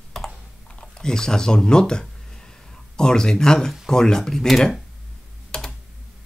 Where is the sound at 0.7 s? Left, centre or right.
Centre.